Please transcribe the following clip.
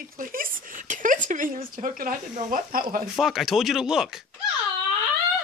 Please give it to me. He was joking. I didn't know what that was. Fuck, I told you to look.